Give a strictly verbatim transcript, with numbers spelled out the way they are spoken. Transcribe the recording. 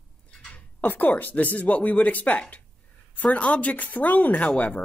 Of course, this is what we would expect. For an object thrown, however,